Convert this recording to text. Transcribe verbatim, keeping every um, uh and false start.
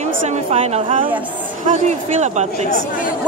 Semi-final. How, Yes. How do you feel about this?